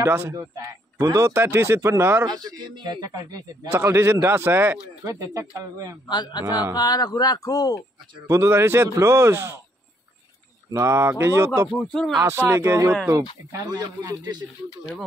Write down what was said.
Das. Buntute disit bener. Cekel disit ndase. Gue dicekel gue. Aja ragu-ragu. Buntute disit, Blus. Nah, ke YouTube asli ke YouTube.